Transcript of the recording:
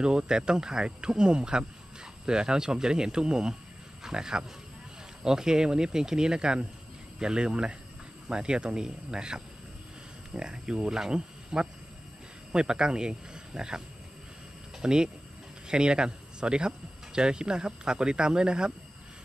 รู้แต่ต้องถ่ายทุกมุมครับเผื่อท่านผู้ชมจะได้เห็นทุกมุม นะครับ โอเค วันนี้เพียงแค่นี้แล้วกัน อย่าลืมนะ มาเที่ยวตรงนี้นะครับ อยู่หลังวัด ห้วยปลากั้งนี่เองนะครับ วันนี้แค่นี้แล้วกัน สวัสดีครับ เจอคลิปหน้าครับ ฝากกดติดตามด้วยนะครับ